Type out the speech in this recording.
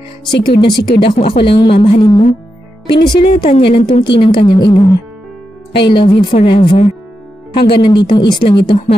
Secured na secured akong ako lang ang mamahalin mo. Pinisil ni Nathaniel ang tungki ng kanyang ilong. I love you forever. Hanggang nanditong islang ito,